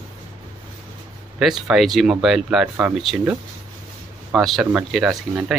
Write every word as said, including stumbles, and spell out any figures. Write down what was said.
Plus five G mobile platform ఇచ్చిండు. Faster multi tasking అంట.